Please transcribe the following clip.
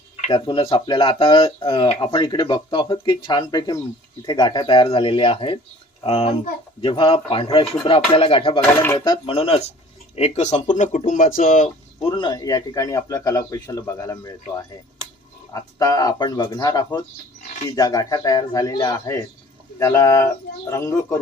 त्यातूनच आपल्याला आता आपण इकडे बघतो आहोत की छानपैकी इथे गाठ्या तयार झालेल्या आहेत. जेव्हा पांढऱ्या शुभ्र आपल्याला गाठ्या बघायला मिळतात, म्हणूनच एक संपूर्ण कुटुंबाचं पूर्ण या ठिकाणी आपलं कलाकौशल्य बघायला मिळतो आहे. आत्ता आपण बघणार आहोत की ज्या गाठ्या तयार झालेल्या आहेत त्याला रंग करून.